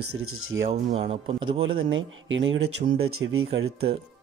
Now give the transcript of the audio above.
അനുസരിച്ച് ചെയ്യാവുന്നതാണ്. ഒപ്പം അതുപോലെ തന്നെ ഇണയുടെ ചുണ്ട്, ചെവി, കഴുത്ത്,